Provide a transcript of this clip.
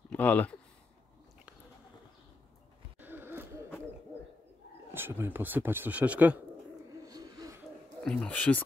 Ale trzeba im posypać troszeczkę. Mimo wszystko.